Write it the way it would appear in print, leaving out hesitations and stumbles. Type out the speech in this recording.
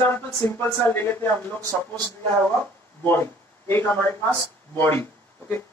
Example simple सा ले लेते हैं हम लोग। Suppose we have a body, एक हमारे पास बॉडी, ओके।